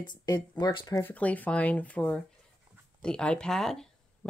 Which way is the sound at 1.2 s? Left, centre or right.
Centre.